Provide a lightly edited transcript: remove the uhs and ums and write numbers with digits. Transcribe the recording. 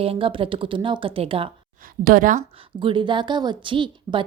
బ్రతుకుతున్న ఒక తెగ. దొర గుడిదాకా వచ్చి.